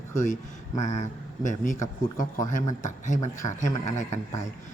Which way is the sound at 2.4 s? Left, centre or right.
Left.